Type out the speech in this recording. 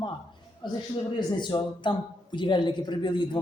А зайшли в ризницю, а там будівельники прибили її двома.